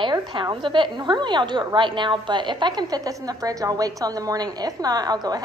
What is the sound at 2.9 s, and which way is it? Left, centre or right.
A woman's voice, right.